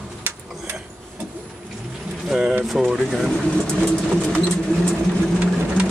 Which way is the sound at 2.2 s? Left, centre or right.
Centre.